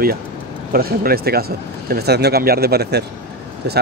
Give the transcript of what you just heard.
Por ejemplo, en este caso, te me está haciendo cambiar de parecer. Entonces,